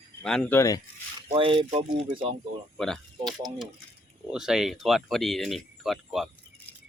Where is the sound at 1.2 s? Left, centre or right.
Right.